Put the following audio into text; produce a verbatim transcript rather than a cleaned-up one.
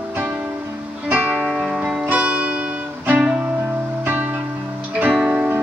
(no speech)